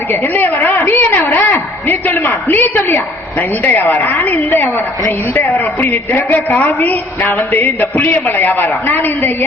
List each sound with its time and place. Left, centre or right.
0.3 s a woman's voice: left